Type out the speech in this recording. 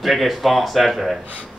Biggest farts ever.